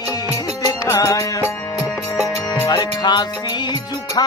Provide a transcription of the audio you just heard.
दिखाए। अरे खांसी जुखाम।